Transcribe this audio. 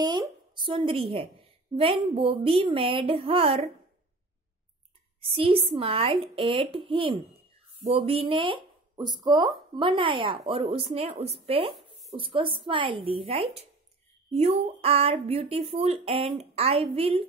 सुंदरी है। When Bobby made her, she smiled at him. Bobby ने उसको बनाया और उसने उस पे उसको smile the, right. You are beautiful and I will